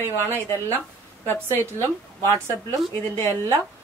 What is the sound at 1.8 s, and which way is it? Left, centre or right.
Speech, right.